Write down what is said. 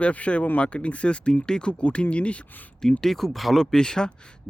ব্যবসা এবং marketing, sales তিনটেই খুব কঠিন জিনিস, তিনটেই খুব ভালো পেশা।